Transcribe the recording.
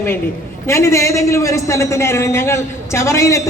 വേണ്ടി. ഞാനിത് ഏതെങ്കിലും ഒരു സ്ഥലത്തിനായിരുന്നു ഞങ്ങൾ ചവറയിലെത്തും.